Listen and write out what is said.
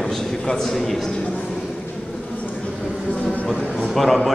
Русификация есть. Вот в барабане.